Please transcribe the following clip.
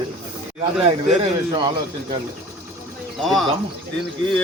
కాదు, ఆయన వేరే విషయం ఆలోచించండి. దీనికి.